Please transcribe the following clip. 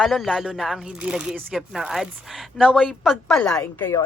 Lalo-lalo na ang hindi nag skip ng ads, naway pagpalain kayo.